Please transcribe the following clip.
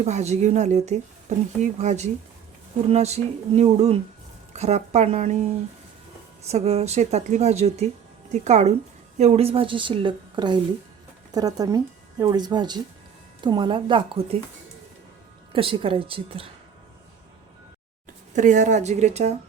भाजी घेऊन आले होते, पण ही भाजी पूर्ण अशी निवडून खराब पानं आणि सगळं शेतातली भाजी होती ती काढून एवढीच भाजी शिल्लक राहिली. तर आता मी एवढीच भाजी तुम्हाला दाखवते कशी करायची. तर ह्या राजगिऱ्याच्या.